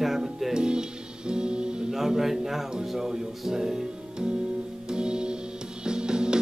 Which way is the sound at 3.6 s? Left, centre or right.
Centre.